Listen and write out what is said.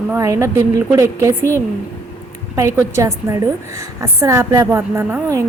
అయినా దిండ్లు కూడా ఎక్కేసి పైకి వచ్చేస్తున్నాడు, అస్సలు ఆపలేకపోతున్నాను.